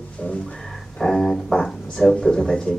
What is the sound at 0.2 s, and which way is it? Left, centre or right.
Music, centre.